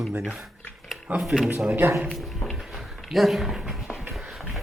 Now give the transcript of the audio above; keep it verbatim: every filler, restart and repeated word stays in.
Benim. Aferin sana, gel. Gel.